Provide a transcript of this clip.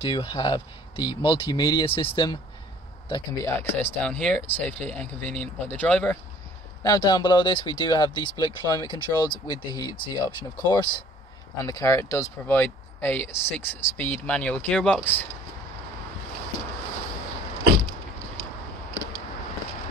Do have the multimedia system that can be accessed down here safely and convenient by the driver. Now down below this we do have the split climate controls with the heated seat option, of course, and the car does provide a 6-speed manual gearbox.